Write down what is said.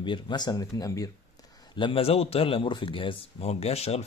امبير؟ مثلا 2 امبير. لما أزود التيار اللي يمر في الجهاز، ما هو الجهاز شغال.